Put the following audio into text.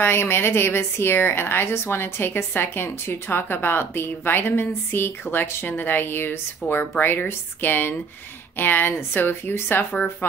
Hi, Amanda Davis here, and I just want to take a second to talk about the vitamin C collection that I use for brighter skin. And so if you suffer